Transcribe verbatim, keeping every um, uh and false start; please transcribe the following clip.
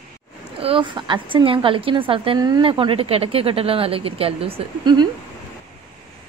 ഓഹ്, അച്ഛൻ ഞാൻ കളിക്കുന്ന സ്ഥലത്ത് തന്നെ കൊണ്ടിട്ട് കിടക്കി കിട്ടല്ലോ എന്നാലോചിക്കും അല്ലൂസ്.